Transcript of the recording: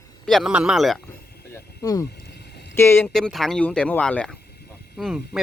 ประหยัดน้ำมันมากเลยอ่ะ ประหยัด เกยังเต็มถังอยู่ตั้งแต่เมื่อวานเลยอ่ะ ไม่